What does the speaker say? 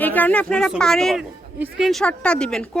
এই কারণে আপনারা পাড়ের স্ক্রিনশটটা দিবেন।